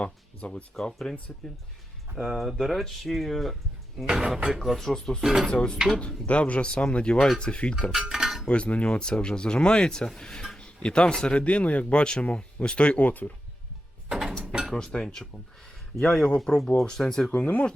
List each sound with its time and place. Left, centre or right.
0.0 s music: left
0.7 s speech: centre
4.0 s speech: centre
4.6 s speech: centre
4.9 s speech: centre
5.2 s speech: centre
5.5 s speech: centre
7.9 s cutlery: centre
8.4 s speech: left
14.1 s a sound: centre
14.7 s speech: centre
17.3 s speech: left